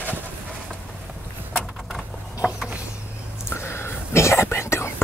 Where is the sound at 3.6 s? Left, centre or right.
Left.